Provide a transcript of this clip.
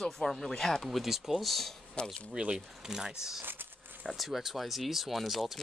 So far, I'm really happy with these pulls. That was really nice. Got two XYZs, one is Ultimate.